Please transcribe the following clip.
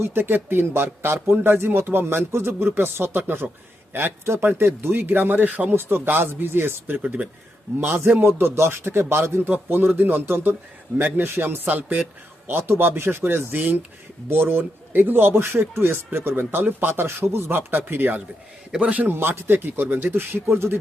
2 থেকে 3 বার কার্বনডাইজিম অথবা ম্যানকোজেব গ্রুপের ছত্রাকনাশক 1 লিটার পানিতে 2 গ্রাম হারে সমস্ত গাছ ভিজিয়ে স্প্রে করে দিবেন। মাঝে মধ্যে 10 থেকে 12 দিন অথবা 15 দিন অন্তর অন্তর ম্যাগনেসিয়াম সালফেট অথবা বিশেষ করে জিঙ্ক, বোরন এগুলো অবশ্যই একটু স্প্রে করবেন, তাহলে পাতার সবুজ ভাবটা ফিরে আসবে। এবার আসেন মাটিতে কি করবেন। যেহেতু শিকড় যদি